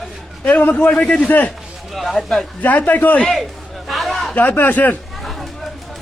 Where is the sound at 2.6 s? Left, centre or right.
Left.